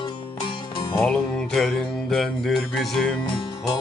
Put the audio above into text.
Alın terindendir bizim.